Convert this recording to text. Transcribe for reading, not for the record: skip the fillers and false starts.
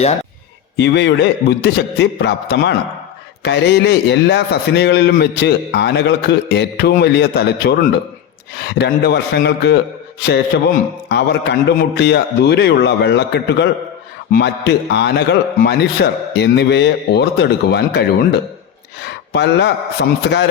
ഇവയുടെ ബുദ്ധിശക്തി പ്രാപ്തമാണ്. കരയിലെ എല്ലാ സസ്തനികളിലും വെച്ച് ആനകൾക്ക് ഏറ്റവും വലിയ തലച്ചോറുണ്ട്. 2 വർഷങ്ങൾക്ക് ശേഷവും അവർ കണ്ടുമുട്ടിയ ദൂരെയുള്ള വെള്ളക്കെട്ടുകൾ, മറ്റ് ആനകൾ, മനുഷ്യർ എന്നിവയെ ഓർത്തെടുക്കുവാൻ കഴിവുണ്ട്. പല സംസ്കാര.